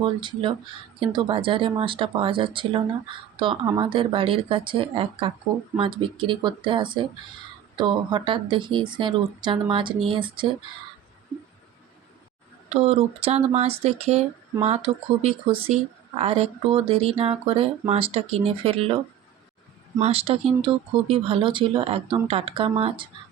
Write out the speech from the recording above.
বলছিল, কিন্তু বাজারে মাছটা পাওয়া যাচ্ছিল না। তো আমাদের বাড়ির কাছে এক কাকু মাছ বিক্রি করতে আসে, তো হঠাৎ দেখি সে রূপচাঁদ মাছ নিয়ে এসছে। তো রূপচাঁদ মাছ দেখে মা তো খুবই খুশি, আর একটুও দেরি না করে মাছটা কিনে ফেললো। মাছটা কিন্তু খুবই ভালো ছিল, একদম টাটকা মাছ।